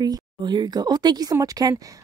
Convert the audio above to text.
Well, here you go. Oh, thank you so much, Ken.